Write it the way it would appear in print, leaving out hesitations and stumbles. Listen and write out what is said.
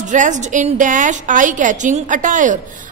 Dressed in dash eye catching attire.